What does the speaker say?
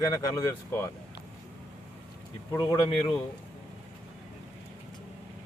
కళ్ళు తెరుచుకోవాలి. ఇప్పుడు కూడా మీరు.